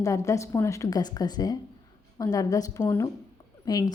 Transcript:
ಒಂದು ಅರ್ಧ ಸ್ಪೂನಷ್ಟು ಗಸಗಸೆ, ಒಂದು ಅರ್ಧ ಸ್ಪೂನು ಮೆಣಸು.